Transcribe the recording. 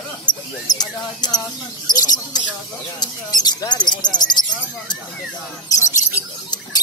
Ada hajatan. Udah, dia udah.